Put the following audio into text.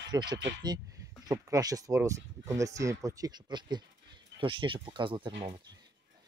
Трьохчетвертні, щоб краще створювався конденсаційний потік, щоб трошки точніше показували термометри.